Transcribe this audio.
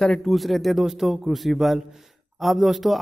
सारे टूल्स रहते हैं दोस्तों, क्रूसिबल। अब दोस्तों।